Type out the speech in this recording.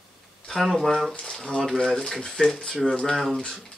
Panel mount hardware that can fit through a round